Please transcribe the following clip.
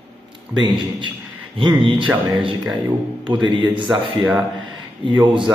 Bem, gente, rinite alérgica, eu poderia desafiar e ousar.